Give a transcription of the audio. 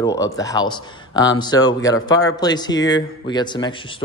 Of the house. So we got our fireplace here. We got some extra storage.